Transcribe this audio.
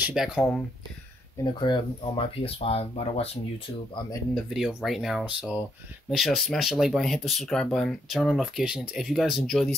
Back home in the crib on my PS5, about to watch some YouTube. I'm editing the video right now, so make sure to smash the like button, hit the subscribe button, turn on notifications. If you guys enjoy these